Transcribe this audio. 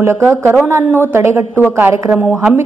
ಮೂಲಕ ಕರೋನಾವನ್ನು ತಡೆಗಟ್ಟುವ ಕಾರ್ಯಕ್ರಮವು.